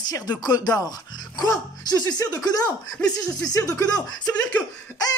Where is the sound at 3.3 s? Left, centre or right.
Left.